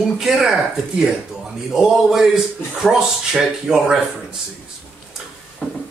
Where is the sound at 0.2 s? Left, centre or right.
Centre.